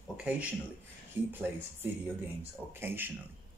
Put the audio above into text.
Occasionally. He plays video games occasionally.